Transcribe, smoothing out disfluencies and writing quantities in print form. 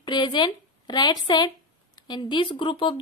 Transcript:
Present right side, and this group of